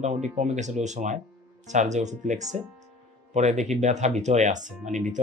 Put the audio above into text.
মোটামুটি কমে গেছিলো ওই সময়, স্যার যে ওষুধ লেখছে। পরে দেখি ব্যথা ভিতরে আছে, মানে ভিতরে।